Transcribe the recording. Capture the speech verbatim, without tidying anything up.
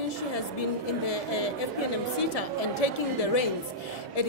She has been in the uh, F P N M SETA and taking the reins, it